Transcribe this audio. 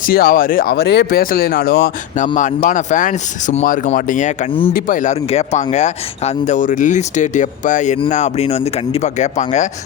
ஆவார். அவரே பேசலைனாலும் நம்ம அன்பான ஃபேன்ஸ் சும்மா இருக்க மாட்டீங்க. கண்டிப்பாக எல்லோரும் கேட்பாங்க. அந்த ஒரு ரிலீஸ் டேட் எப்போ என்ன அப்படின்னு வந்து கண்டிப்பாக கேட்பாங்க.